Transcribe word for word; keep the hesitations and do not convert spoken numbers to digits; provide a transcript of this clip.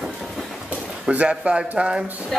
Was that five times?